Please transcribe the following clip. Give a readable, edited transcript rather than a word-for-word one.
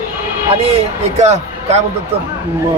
आणि एका काय म्हणतात.